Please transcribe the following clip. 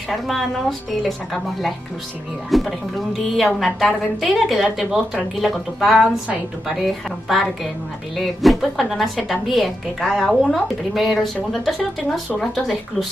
Hermanos y le sacamos la exclusividad. Por ejemplo, un día, una tarde entera, quédate vos tranquila con tu panza y tu pareja en un parque, en una pileta. Después cuando nace también, que cada uno, el primero, el segundo, el tercero, tengan sus ratos de exclusividad.